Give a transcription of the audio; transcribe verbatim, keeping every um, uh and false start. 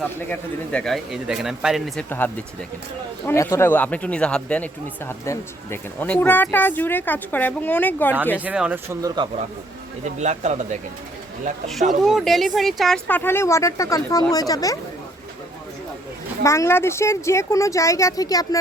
আপনাকে একটা জিনিস দেখাই, এই যে দেখেন, আমি পায়ের নিচে একটু হাত দিচ্ছি, দেখেন এতটা। আপনি একটু নিচে হাত দেন, একটু নিচে হাত দেন, দেখেন অনেক পুরাটা জুড়ে কাজ করা এবং অনেক গর্জিয়াস। দাম হিসেবে অনেক সুন্দর কাপড় আপু। এই যে ব্ল্যাক কালারটা দেখেন, ব্ল্যাক কালার। শুধু ডেলিভারি চার্জ পাঠালে অর্ডারটা কনফার্ম হয়ে যাবে। বাংলাদেশের যে কোনো জায়গা থেকে আপনার।